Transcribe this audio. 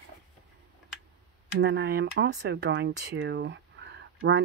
And then I am also going to run